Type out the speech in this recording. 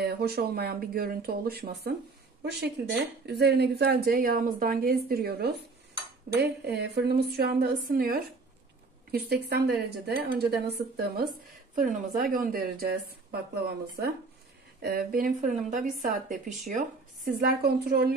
Hoş olmayan bir görüntü oluşmasın. Bu şekilde üzerine güzelce yağımızdan gezdiriyoruz. Ve fırınımız şu anda ısınıyor. 180 derecede önceden ısıttığımız fırınımıza göndereceğiz baklavamızı. Benim fırınımda bir saatte pişiyor. Sizler kontrollü